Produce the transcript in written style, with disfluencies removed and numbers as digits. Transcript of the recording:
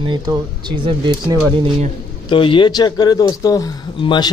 नहीं तो चीज़ें बेचने वाली नहीं है। तो ये चेक करें दोस्तों, माशा।